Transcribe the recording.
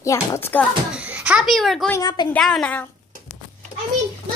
Yeah, let's go. Happy we're going up and down now. I mean,